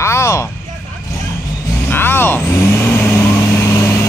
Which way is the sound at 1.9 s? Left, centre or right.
Left.